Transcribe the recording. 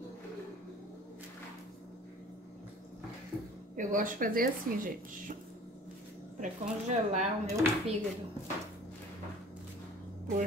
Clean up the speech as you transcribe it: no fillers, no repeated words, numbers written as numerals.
Eu gosto de fazer assim, gente, pra congelar o meu fígado. Por